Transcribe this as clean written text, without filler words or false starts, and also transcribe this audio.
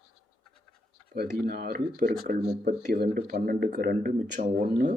16 பெருக்கல் 32, 12க்கு 2 மிச்சம் 1.